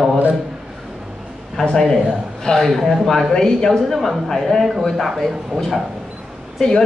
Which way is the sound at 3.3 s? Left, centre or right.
Centre.